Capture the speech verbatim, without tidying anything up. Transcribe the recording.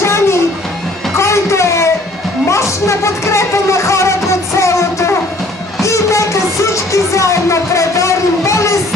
Който е мощна подкрепа на хората от селото, и нека всички заедно преборим болест.